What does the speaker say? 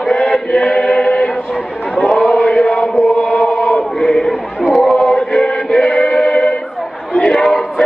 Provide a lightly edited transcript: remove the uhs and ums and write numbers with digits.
Mieć, bo ja młody młodzieniec, ja chcę.